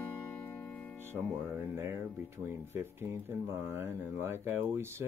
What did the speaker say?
Somewhere in there between 15th and Vine, and like I always say,